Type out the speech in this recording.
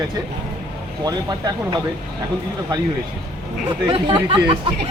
গেছে, পরের পার্টটা এখন হবে, এখন কিছুটা ভারী হয়েছে, ওতে খিচুড়ি খেয়ে এসেছি।